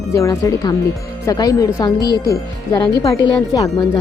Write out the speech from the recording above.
जेवणासाठी थांबली. सकाळी मिडसांगवी येथे जरांगे पाटील यांचे आगमन झाले.